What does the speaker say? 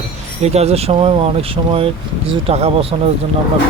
এই কাজের সময় অনেক সময় কিছু টাকা বাঁচানোর জন্য আমরা।